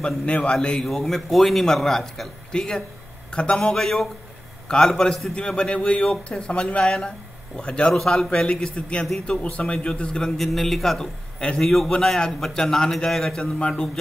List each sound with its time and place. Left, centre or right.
0.5 s a man's voice: centre
0.8 s a man's voice: centre
3.7 s a man's voice: centre
5.3 s a man's voice: centre
8.3 s a man's voice: left
10.3 s a man's voice: centre